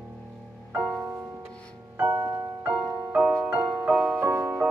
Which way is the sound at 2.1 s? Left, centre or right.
Right.